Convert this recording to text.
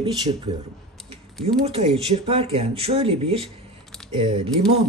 Bir çırpıyorum. Yumurtayı çırparken şöyle bir limon.